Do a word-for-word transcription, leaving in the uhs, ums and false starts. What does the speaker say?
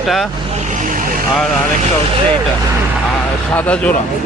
এটা আর আরেকটা হচ্ছে এটা, আর সাদা জোড়া।